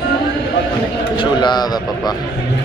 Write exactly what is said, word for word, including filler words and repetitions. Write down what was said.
Chulada, papá.